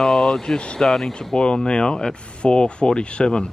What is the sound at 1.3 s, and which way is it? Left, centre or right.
Speech, left.